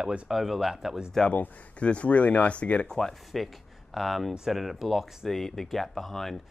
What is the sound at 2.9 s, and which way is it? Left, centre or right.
Speech, centre.